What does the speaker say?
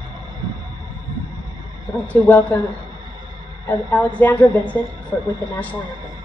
I'd like to welcome Alexandra Vincent with the national anthem.